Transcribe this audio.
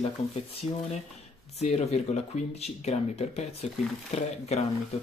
La confezione 0,15 grammi per pezzo e quindi 3 grammi totali.